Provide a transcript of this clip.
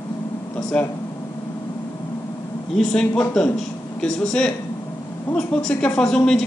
Tá certo? Isso é importante, porque se você... Vamos supor que você quer fazer um